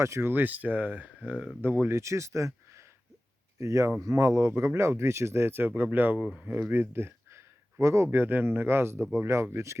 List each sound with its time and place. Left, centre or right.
0.0 s speech: right